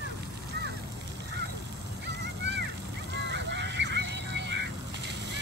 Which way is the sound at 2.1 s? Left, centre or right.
Right.